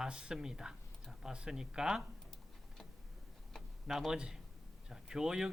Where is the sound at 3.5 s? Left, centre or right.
Centre.